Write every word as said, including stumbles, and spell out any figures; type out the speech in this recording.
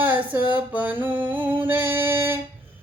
સપનું રે.